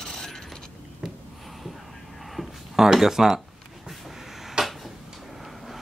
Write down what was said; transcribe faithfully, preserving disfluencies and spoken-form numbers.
Oh, I guess not.